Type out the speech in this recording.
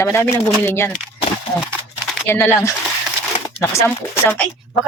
Madami nang bumili niyan. Oh, yan na lang. Nakasampu, ay, baka.